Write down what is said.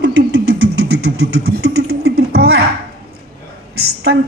Tang.